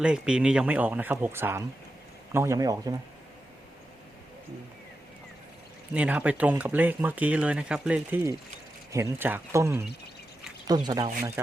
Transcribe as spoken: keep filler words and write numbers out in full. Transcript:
เลขปีนี้ยังไม่ออกนะครับหกสาม น้องยังไม่ออกใช่ไหม นี่นะครับไปตรงกับเลขเมื่อกี้เลยนะครับ เลขที่เห็นจากต้น ต้นสะเดานะครับ